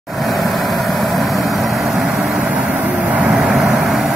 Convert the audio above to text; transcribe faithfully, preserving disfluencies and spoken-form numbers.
(no speech)